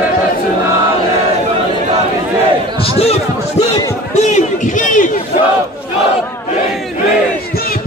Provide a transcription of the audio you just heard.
Stopp, stopp den Krieg! Stopp, stopp den Krieg! Stopp.